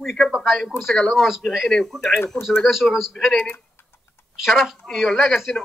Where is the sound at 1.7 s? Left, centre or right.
Centre.